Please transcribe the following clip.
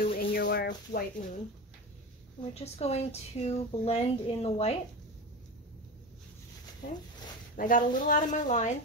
In your white moon. We're just going to blend in the white. Okay. I got a little out of my line.